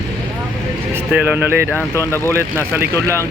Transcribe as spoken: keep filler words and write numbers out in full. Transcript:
Still on the lead, Anton the Bullet nasa likod lang.